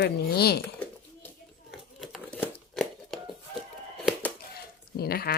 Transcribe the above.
แบบนี้ นี่นะคะ